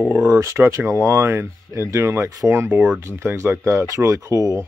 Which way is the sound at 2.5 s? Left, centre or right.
Centre.